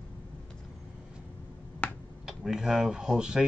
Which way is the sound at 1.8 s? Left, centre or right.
Left.